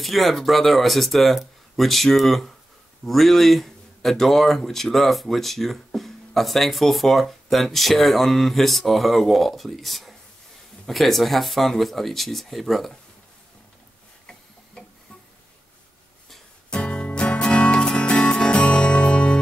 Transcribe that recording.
If you have a brother or a sister which you really adore, which you love, which you are thankful for, then share it on his or her wall, please. Okay, so have fun with Avicii's Hey Brother.